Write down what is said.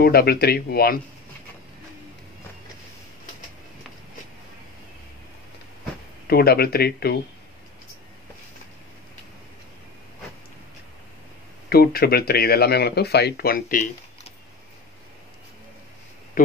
2331, 2332, 2333. இது எல்லாமே உங்களுக்கு 520.